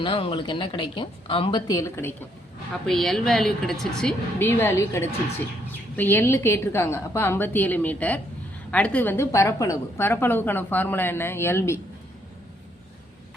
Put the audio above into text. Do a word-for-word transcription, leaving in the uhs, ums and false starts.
உங்களுக்கு என்ன கிடைக்கும்? ஐம்பத்தி ஏழு கிடைக்கும். அப்போ எல் வேல்யூ கிடைச்சிருச்சு, பி வேல்யூ கிடைச்சிருச்சு. இப்போ எல்லு கேட்டிருக்காங்க. அப்போ ஐம்பத்தி ஏழு மீட்டர். அடுத்து வந்து பரப்பளவு. பரப்பளவுக்கான ஃபார்முலா என்ன? எல்பி.